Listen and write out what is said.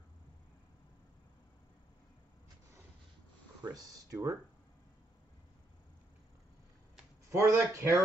Chris Stewart. For the